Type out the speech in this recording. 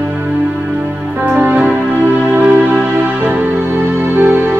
(no speech)